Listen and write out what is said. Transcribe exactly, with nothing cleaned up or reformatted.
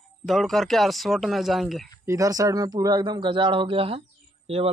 दौड़ करके और शॉर्ट में जाएंगे। इधर साइड में पूरा एकदम गजाड़ हो गया है ये वाला।